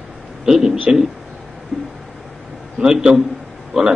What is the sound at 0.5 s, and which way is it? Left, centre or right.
Speech, centre.